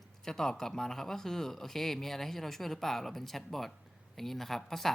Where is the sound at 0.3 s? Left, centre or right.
Centre.